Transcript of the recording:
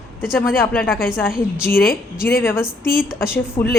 त्याच्यामध्ये आपल्याला टाकायचं आहे जिरे. जिरे व्यवस्थित असे फुलले.